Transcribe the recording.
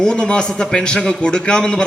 3 മാസത്തെ പെൻഷൻ കൊടുക്കാമെന്ന്.